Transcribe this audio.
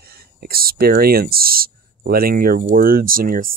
Experience letting your words and your